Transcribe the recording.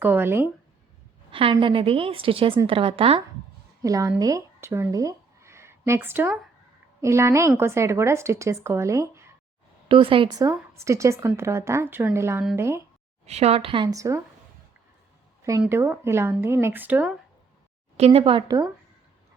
కోవాలి. హ్యాండ్ అనేది స్టిచ్ చేసిన తర్వాత ఇలా ఉంది చూడండి. నెక్స్ట్ ఇలానే ఇంకో సైడ్ కూడా స్టిచ్ చేసుకోవాలి. Two sides stitch చేసుకున్న తర్వాత చూడండి ఇలా ఉంది. Short hands front ఇలా ఉంది. నెక్స్ట్ కింద పార్టు.